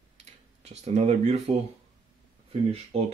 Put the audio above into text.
Just another beautiful Finnish